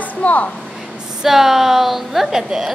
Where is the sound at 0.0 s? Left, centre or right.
Left.